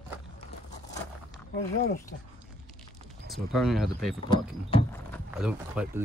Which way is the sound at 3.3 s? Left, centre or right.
Centre.